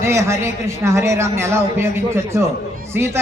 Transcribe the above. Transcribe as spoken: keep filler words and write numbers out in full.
హరే హరే కృష్ణ హరే రామ్ని ఎలా ఉపయోగించవచ్చు, సీత.